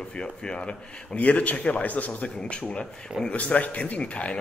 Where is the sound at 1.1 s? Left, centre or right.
Left.